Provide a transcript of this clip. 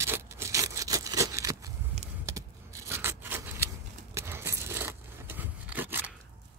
(no speech)